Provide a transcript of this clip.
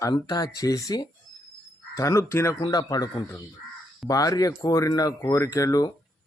అంతా చేసి తను తినకుండా పడుకుంటుంది. భార్య కోరిన కోరికలు.